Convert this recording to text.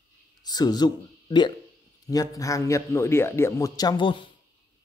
Sử dụng điện Nhật, hàng Nhật nội địa, điện 100V.